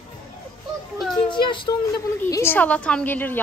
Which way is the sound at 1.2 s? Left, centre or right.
Centre.